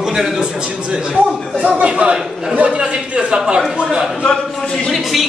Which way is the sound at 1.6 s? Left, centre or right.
Right.